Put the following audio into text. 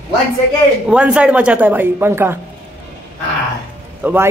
One second. One side मचाता है भाई पंखा। तो भाई।